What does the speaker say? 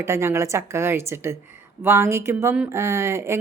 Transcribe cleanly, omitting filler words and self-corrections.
ഞങ്ങൾ ചക്ക കഴിച്ചിട്ട് വാങ്ങിക്കുമ്പം.